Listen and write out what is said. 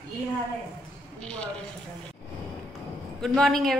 Good morning.